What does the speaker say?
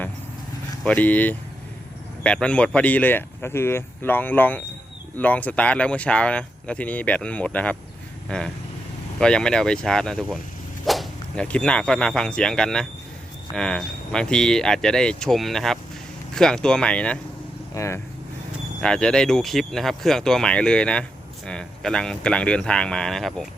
พอดี แบตมันหมดพอดีเลยอ่ะก็คือลองสตาร์ทแล้วเมื่อเช้านะแล้วทีนี้แบตมันหมดนะครับ ก็ยังไม่ได้เอาไปชาร์จนะทุกคน เดี๋ยวคลิปหน้าค่อยมาฟังเสียงกันนะ บางทีอาจจะได้ชมนะครับ เครื่องตัวใหม่นะ อาจจะได้ดูคลิปนะครับ เครื่องตัวใหม่เลยนะ กำลังเดินทางมานะครับผม